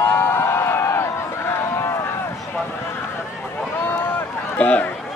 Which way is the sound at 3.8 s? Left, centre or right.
Left.